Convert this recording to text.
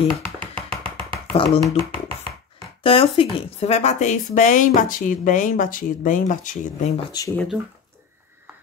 Falando do povo. Então, é o seguinte, você vai bater isso bem batido, bem batido, bem batido, bem batido.